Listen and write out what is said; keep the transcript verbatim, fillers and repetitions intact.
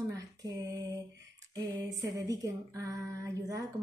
Que eh, se dediquen a ayudar, como